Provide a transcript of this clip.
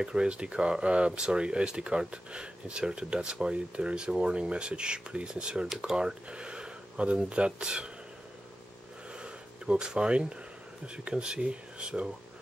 Micro SD card, sorry, SD card inserted. That's why there is a warning message, please insert the card. Other than that, it works fine, as you can see. So.